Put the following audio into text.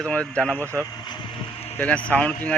তোমাদের জানাবো সব। তো এখানে সাউন্ড কিং।